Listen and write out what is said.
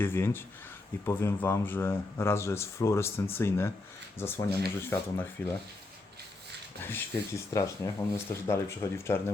9 i powiem Wam, że raz, że jest fluorescencyjny, zasłania może światło na chwilę. Świeci strasznie, on jest też dalej przechodzi w czarny.